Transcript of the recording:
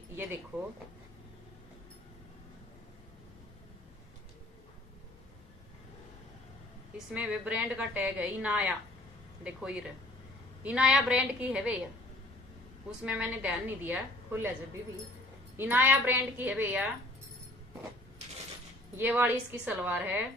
ये देखो, इसमें भी ब्रांड का टैग है इनाया। देखो ये इनाया ब्रांड की है भैया, उसमें मैंने ध्यान नहीं दिया, खोला जब भी। इनाया ब्रांड की है भैया। ये वाली इसकी सलवार है।